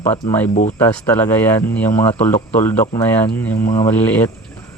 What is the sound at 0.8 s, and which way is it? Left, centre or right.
Speech, centre.